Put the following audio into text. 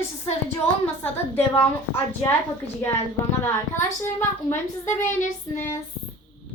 Sarıcı olmasa da devamı acayip akıcı geldi bana ve arkadaşlarıma. Umarım siz de beğenirsiniz.